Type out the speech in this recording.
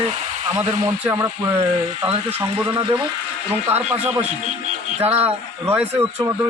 আমাদের মঞ্চে আমরা তাদেরকে সংবর্ধনা দেব এবং তার পাশাপাশি যারা রয়েছে উচ্চ মাধ্যমিক।